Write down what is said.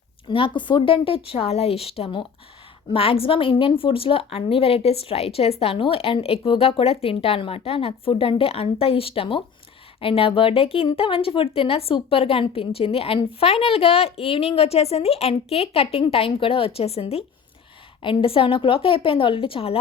నాకు ఫుడ్ అంటే చాలా ఇష్టము. మ్యాక్సిమం ఇండియన్ ఫుడ్స్లో అన్ని వెరైటీస్ ట్రై చేస్తాను అండ్ ఎక్కువగా కూడా తింటాను అనమాట. నాకు ఫుడ్ అంటే అంత ఇష్టము. అండ్ నా బర్త్డేకి ఇంత మంచి ఫుడ్ తిన్నా సూపర్గా అనిపించింది. అండ్ ఫైనల్గా ఈవినింగ్ వచ్చేసింది and cake cutting time కూడా వచ్చేసింది. అండ్ 7 o'clock అయిపోయింది ఆల్రెడీ చాలా.